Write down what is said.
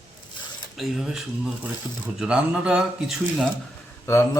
এইভাবে সুন্দর করে একটু ধৈর্য, রান্নাটা কিছুই না, রান্না।